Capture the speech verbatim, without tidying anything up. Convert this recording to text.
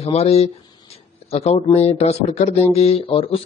हमारे अकाउंट में ट्रांसफ़र कर देंगे और उस।